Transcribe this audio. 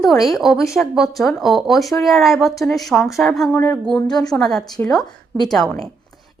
ধরেই অভিষেক বচ্চন ও ঐশ্বরিয়া রায় বচ্চনের সংসার ভাঙনের গুঞ্জন শোনা যাচ্ছিল বিটাউনে।